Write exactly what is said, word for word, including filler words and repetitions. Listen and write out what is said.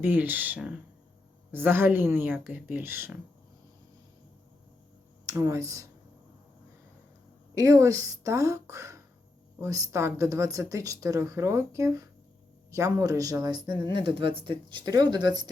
Більше. Взагалі ніяких більше. Ось. І ось так, ось так, до двадцяти чотирьох років я мурижилась. Не, не до двадцяти чотирьох, до двадцяти.